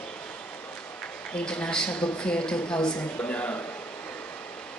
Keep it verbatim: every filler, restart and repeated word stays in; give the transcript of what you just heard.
The International Book Fair two thousand. പറഞ്ഞ.